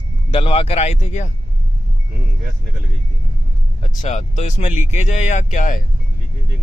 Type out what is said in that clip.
डलवा कर आए थे क्या? गैस निकल गई थी। अच्छा, तो इसमें लीकेज है या क्या है? लीकेज।